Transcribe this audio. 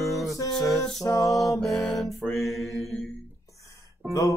Sets all men free. Though